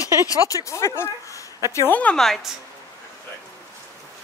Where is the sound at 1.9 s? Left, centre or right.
Centre.